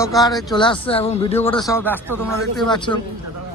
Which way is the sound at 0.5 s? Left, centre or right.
Centre.